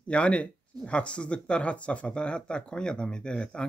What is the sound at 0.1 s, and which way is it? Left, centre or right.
Speech, left.